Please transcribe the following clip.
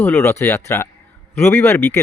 হল রথযাত্রা। রবিবার বিকেলে।